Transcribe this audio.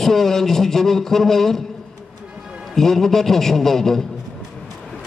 Öğrencisi Cemil Kırbayır 24 yaşındaydı.